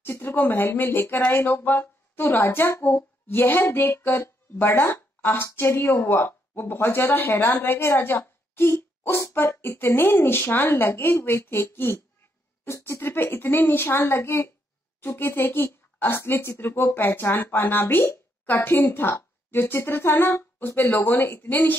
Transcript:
चित्र को महल में लेकर आए लोग बाग, तो राजा को यह देखकर बड़ा आश्चर्य हुआ। वो बहुत ज्यादा हैरान रह गए राजा कि उस पर इतने निशान लगे हुए थे कि उस चित्र पे इतने निशान लगे चुके थे कि असली चित्र को पहचान पाना भी कठिन था। जो चित्र था ना, उस पर लोगों ने इतने निशान